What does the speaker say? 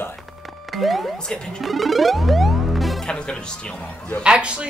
Let's get Pinch. Kevin's gonna just steal them all. Yep. Actually,